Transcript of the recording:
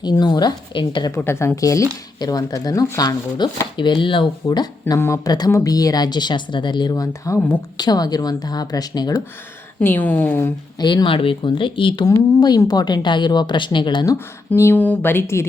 208ರ ಪುಟ ಸಂಖ್ಯೆಯಲ್ಲಿ ಇರುವಂಥದ್ದನ್ನು ಕಾಣ್ಬೋದು. ಇವೆಲ್ಲವೂ ಕೂಡ ನಮ್ಮ ಪ್ರಥಮ BA ರಾಜ್ಯಶಾಸ್ತ್ರದಲ್ಲಿರುವಂತಹ ಮುಖ್ಯವಾಗಿರುವಂತಹ ಪ್ರಶ್ನೆಗಳು. ನೀವು ಏನು ಮಾಡಬೇಕು ಅಂದರೆ, ಈ ತುಂಬ ಇಂಪಾರ್ಟೆಂಟ್ ಆಗಿರುವ ಪ್ರಶ್ನೆಗಳನ್ನು ನೀವು ಬರಿತೀರಿ.